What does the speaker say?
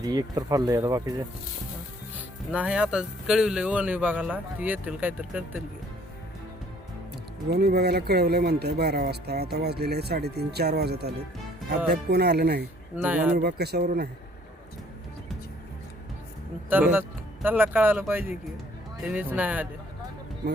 एक तर फाडलंय, आता बाकीचे? नाही, आता कळवलंय वन विभागाला, ती येतील, काहीतरी करतील की. वन विभागाला कळवलंय म्हणताय 12 वाजता, आता वाजलेले आहे 3:30, 4 वाजत आले, अद्याप कोण आलं नाही. वन नाही आलं. विभाग कशावरून आहे? त्यांना त्यांना कळायला पाहिजे की त्यांनीच नाही आले. मग.